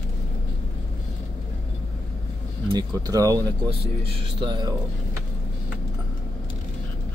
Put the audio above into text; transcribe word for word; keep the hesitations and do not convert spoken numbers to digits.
Niko travu ne kosi više, šta je ovo?